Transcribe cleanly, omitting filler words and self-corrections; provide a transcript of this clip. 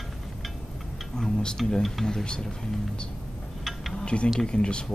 I almost need another set of hands. Do you think you can just hold?